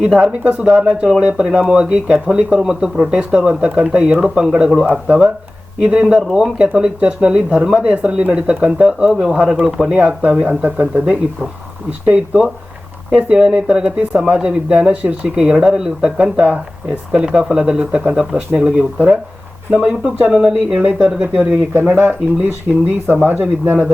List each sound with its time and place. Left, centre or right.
0.0 s speech: centre
20.7 s speech: right